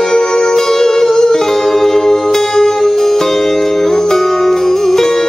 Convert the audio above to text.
(no speech)